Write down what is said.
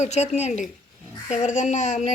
వచ్చేస్తున్నాయండి. ఎవరిదన్నా.